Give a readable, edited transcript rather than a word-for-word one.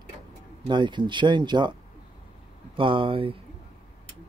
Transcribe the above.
Now you can change that by